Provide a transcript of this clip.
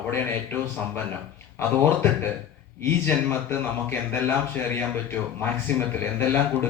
അവിടെയാണ് ഏറ്റവും സമ്പന്നം. അതോർത്തിട്ട് ഈ ജന്മത്തെ നമുക്ക് എന്തെല്ലാം ഷെയർ ചെയ്യാൻ പറ്റുമോ, മാക്സിമത്തിൽ എന്തെല്ലാം.